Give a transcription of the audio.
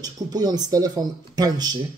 Kupując telefon tańszy,